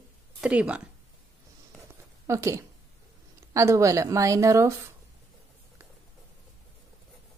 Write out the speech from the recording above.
3 1. Okay, അതുപോലെ minor of